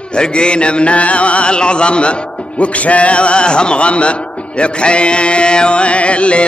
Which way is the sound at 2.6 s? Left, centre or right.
Left.